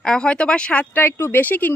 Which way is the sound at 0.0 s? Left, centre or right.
Centre.